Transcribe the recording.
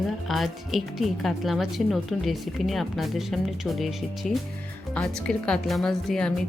আজ একটি কাতলা মাছের নতুন রেসিপি নিয়ে আপনাদের সামনে চলে এসেছি। আজকের কাতলা মাছ দিয়ে আমি